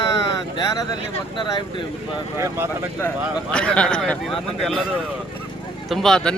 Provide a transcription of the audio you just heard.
ಧ್ಯಾನದಲ್ಲಿ ಮಗ್ನರಾಗ್ಬಿಟ್ರಿ. ಮುಂದೆ ಎಲ್ಲರೂ. ತುಂಬ ಧನ್ಯ.